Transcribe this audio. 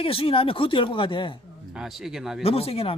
세게 순이 나면 그것도 열과가 돼. 아, 세게 나면 너무 세게 나면.